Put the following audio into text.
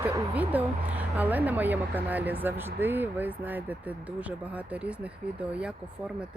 У відео, але на моєму каналі завжди ви знайдете дуже багато різних відео, як оформити.